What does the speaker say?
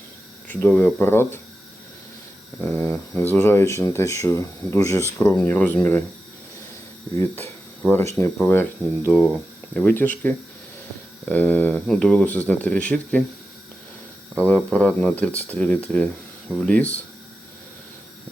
Чудовий апарат. Незважаючи на те, що дуже скромні розміри від варочної поверхні до витяжки, ну, довелося зняти решітки, але апарат на 33 літри вліз.